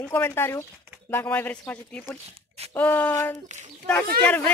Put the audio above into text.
Un comentariu dacă mai vreți să faceți clipuri. Dacă chiar vreți.